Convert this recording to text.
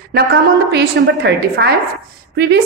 Now come on the page number 35. Previous